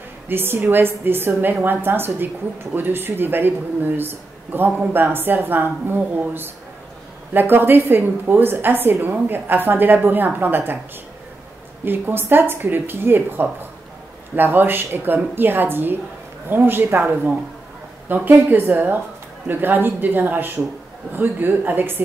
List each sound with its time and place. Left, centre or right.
0.3 s a woman's voice: right
11.8 s a woman's voice: right